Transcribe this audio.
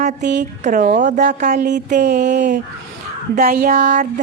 క్రోధకలితే. దయార్ధ.